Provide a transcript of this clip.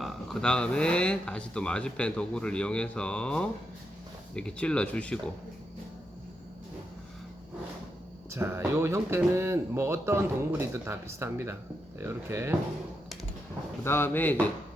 그 다음에 다시 또 마즈펜 도구를 이용해서 이렇게 찔러 주시고, 자, 요 형태는 뭐 어떤 동물이든 다 비슷합니다. 이렇게. 그 다음에 이제